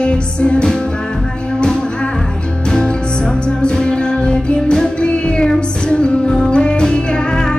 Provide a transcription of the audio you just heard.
Chasing my own high. Sometimes when I look in the mirror, I'm still away.